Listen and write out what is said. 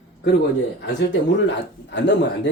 그리고 이제 안 쓸 때 물을 안 넣으면 안.